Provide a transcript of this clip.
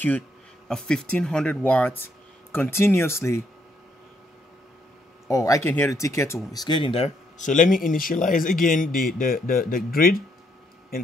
A 1500 watts continuously. Oh, I can hear the teakettle. It's getting there. So let me initialize again the grid.